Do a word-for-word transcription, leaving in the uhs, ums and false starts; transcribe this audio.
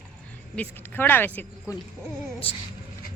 Biscuit ખવડાવે છે કુકુની.